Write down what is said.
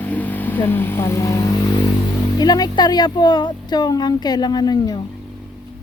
Ganun pala. Ilang hektarya po, Chong, Uncle, ang ano nyo?